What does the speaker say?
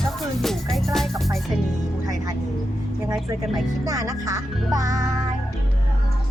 ก็คืออยู่ใกล้ๆกับไปรษณีย์อุทัยธานี ยังไงเจอกันใหม่คลิปหน้านะคะ บ๊ายบาย